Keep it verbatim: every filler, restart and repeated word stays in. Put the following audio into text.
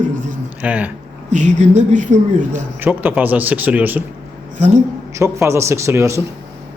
Yani. He. İki günde bir suluyoruz yani. Çok da fazla sık suluyorsun. Efendim? Çok fazla sık suluyorsun.